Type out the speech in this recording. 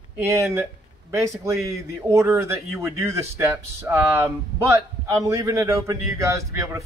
in basically the order that you would do the steps, but I'm leaving it open to you guys to be able to